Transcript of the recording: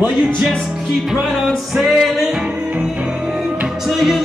Well, you just keep right on sailing till you.